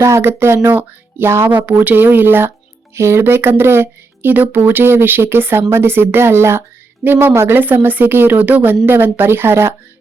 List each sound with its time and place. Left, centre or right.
0.0 s speech: right
1.5 s speech: right